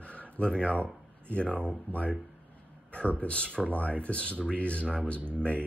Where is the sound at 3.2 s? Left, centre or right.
Left.